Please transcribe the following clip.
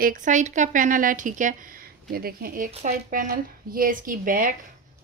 एक साइड का पैनल है, ठीक है। ये देखें एक साइड पैनल, ये इसकी बैक।